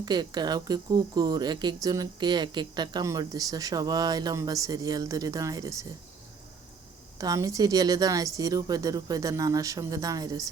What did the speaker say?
কাউকে কুকুর, এক একজনকে এক একটা কামড় দিচ্ছে। সবাই লম্বা সিরিয়াল ধরে দাঁড়াই রয়েছে। তো আমি সিরিয়ালে দাঁড়াইছি, রূপাইদা রূপাইদা নানার সঙ্গে দাঁড়াই রয়েছে।